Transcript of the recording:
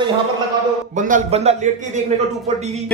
यहाँ पर लगा दो, बंदा लेट के देखने का टू पर टीवी।